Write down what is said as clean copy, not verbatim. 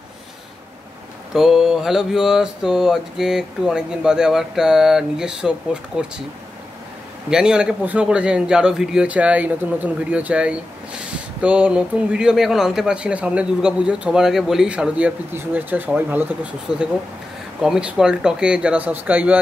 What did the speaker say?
তো hello viewers, তো আজকে একটু অনেকদিন বাদে আবার একটা নিজস্ব পোস্ট করছি। জানি অনেকে প্রশ্ন করেছেন যে আরও ভিডিও চাই, নতুন নতুন ভিডিও চাই। তো নতুন ভিডিও আমি এখন আনতে পারছি না, সামনে দুর্গাপুজো। সবার আগে বলি শারদীয়ার প্রীতি শুভেচ্ছা, সবাই ভালো থেকো, সুস্থ থেকো। কমিক্স ওয়ার্ল্ড টকে যারা সাবস্ক্রাইবার।